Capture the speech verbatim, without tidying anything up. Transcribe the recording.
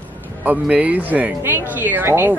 Amazing. Thank you. I Oh.